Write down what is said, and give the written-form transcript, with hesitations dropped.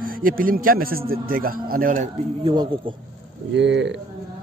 ये फिल्म क्या मैसेज देगा आने वाले युवकों को? ये।